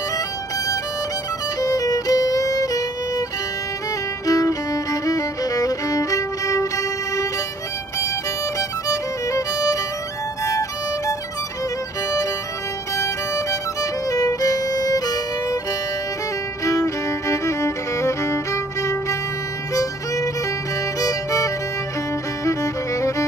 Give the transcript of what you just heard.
(no speech)